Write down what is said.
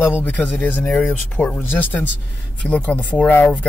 Level because it is an area of support and resistance. If you look on the 4 hour, we've got